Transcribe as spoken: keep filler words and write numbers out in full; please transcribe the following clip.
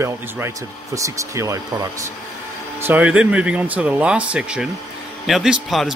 Belt is rated for six kilo products. So then moving on to the last section. Now this part is